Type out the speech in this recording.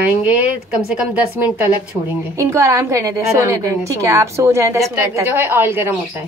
आएंगे कम से कम 10 मिनट तक छोड़ेंगे, इनको आराम करने दें, सोने दें। ठीक है, आप सो जाएं 10 मिनट तक। जो है ऑयल गर्म होता है।